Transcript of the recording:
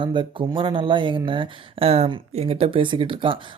அந்த குமரனெல்லாம் என்கிட்ட பேசிக்கிட்டு இருக்கான்.